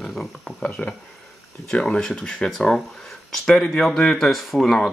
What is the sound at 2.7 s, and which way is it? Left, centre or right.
Speech, centre.